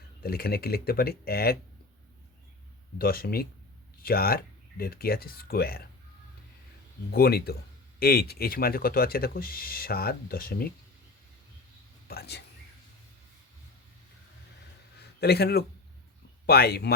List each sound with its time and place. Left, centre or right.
0.2 s speech: left
3.0 s speech: left
7.1 s speech: left
12.0 s speech: left
15.2 s speech: left